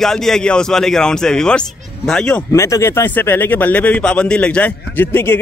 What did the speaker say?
निकाल दिया गया उस वाले ग्राउंड से। व्यूअर्स भाइयों, मैं तो कहता हूँ इससे पहले कि बल्ले पे भी पाबंदी लग जाए, जितनी क्रिकेट।